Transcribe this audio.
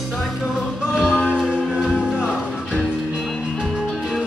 Psycho boys and girls.